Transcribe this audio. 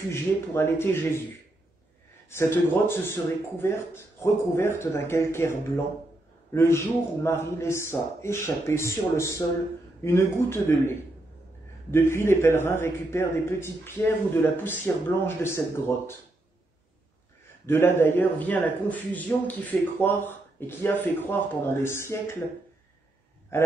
Réfugiée pour allaiter Jésus. Cette grotte se serait recouverte d'un calcaire blanc le jour où Marie laissa échapper sur le sol une goutte de lait. Depuis, les pèlerins récupèrent des petites pierres ou de la poussière blanche de cette grotte. De là d'ailleurs vient la confusion qui fait croire et qui a fait croire pendant des siècles à